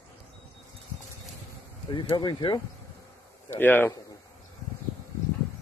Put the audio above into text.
Are you filming too? Yeah.